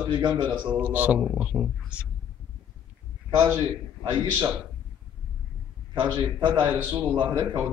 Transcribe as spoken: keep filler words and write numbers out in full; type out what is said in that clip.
Pejgambera sallallahu. Sallallahu. Kaže Aisha, kaže, tada je Resulullah rekao.